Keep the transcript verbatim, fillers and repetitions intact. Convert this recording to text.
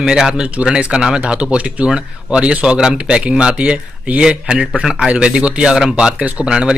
मेरे हाथ में जो चूर्ण है इसका नाम है धातु पौष्टिक चूर्ण और ये सौ ग्राम की पैकिंग में आती है। ये हंड्रेड परसेंट आयुर्वेदिक होती है। अगर हम बात करें इसको बनाने वाली।